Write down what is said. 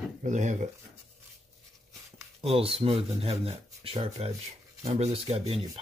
Rather have it a little smooth than having that sharp edge. Remember, this got to be in your